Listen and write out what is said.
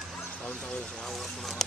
Tahun-tahun.